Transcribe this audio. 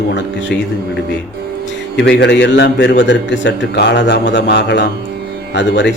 உனக்கு செய்து விடுவேன். இவைகளை எல்லாம் பெறுவதற்கு சற்று காலதாமதமாகலாம். அதுவரை.